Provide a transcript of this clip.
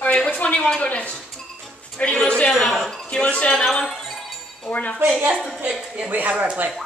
All right, which one do you want to go next? Or do you want to stay on that one? Do you want to stay on that one? Or no? Wait, he has to pick. Yeah. Wait, how do I play?